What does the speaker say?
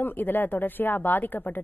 இதுல தொடர்ச்சியா பாதிக்கப்பட்டு.